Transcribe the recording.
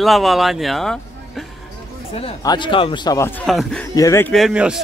Love Alanya. Aç kalmış sabahtan. Yemek vermiyorsun.